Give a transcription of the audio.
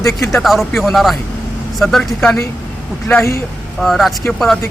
देखील त्यात आरोपी होणार आहे. सदर ठिकाणी कुठल्याही राजकीय पदाधिकारी.